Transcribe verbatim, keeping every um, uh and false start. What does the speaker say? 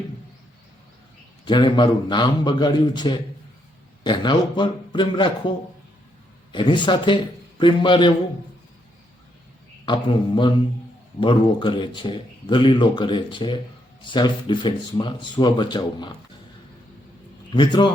જેણે મારું નામ બગાડ્યું છે એના ઉપર પ્રેમ રાખવો, એની સાથે પ્રેમમાં રહેવું? આપણું મન બળવો કરે છે, દલીલો કરે છે સેલ્ફ ડિફેન્સમાં, સ્વ બચાવમાં. મિત્રો.